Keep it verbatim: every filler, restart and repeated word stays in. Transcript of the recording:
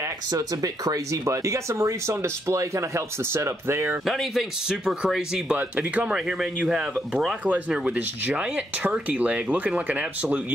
So it's a bit crazy, but you got some reefs on display, kind of helps the setup there. Not anything super crazy, but if you come right here, man, you have Brock Lesnar with his giant turkey leg looking like an absolute